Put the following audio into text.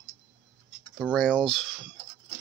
The rails.